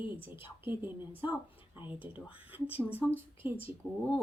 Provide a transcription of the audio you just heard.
이제 겪게 되면서 아이들도 한층 성숙해지고.